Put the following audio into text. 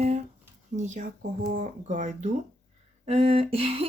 Ніякого гайду.